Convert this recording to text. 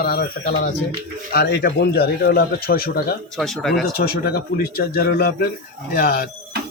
আর একটা কালার আছে। আর এটা বঞ্জার, এটা হলো আপনার 600 টাকা। 600 টাকা। বঞ্জার 600 টাকা। পুলিশ চার্জার হলো আপনার।